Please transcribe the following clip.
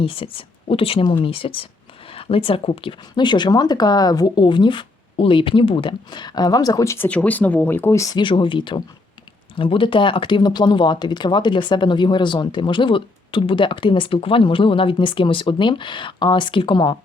Місяць. Уточнимо місяць. Лицар кубків. Ну що ж, романтика в овнів у липні буде. Вам захочеться чогось нового, якогось свіжого вітру. Будете активно планувати, відкривати для себе нові горизонти. Можливо, тут буде активне спілкування, можливо, навіть не з кимось одним, а з кількома.